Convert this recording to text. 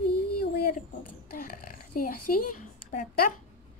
Y voy a recortar así, así, para acá.